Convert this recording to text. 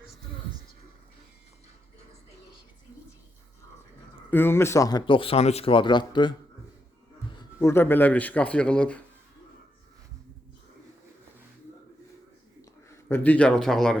Ümumi sahə 93 kvadratdır. Burada belə bir şkaf yığılıb. Və digər otaqları.